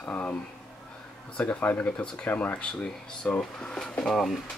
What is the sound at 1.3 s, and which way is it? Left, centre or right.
Speech, left.